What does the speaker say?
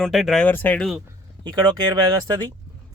ఉంటాయి. Driver side ఇక్కడ ఒక ఎయిర్ బ్యాగ్ వస్తుంది.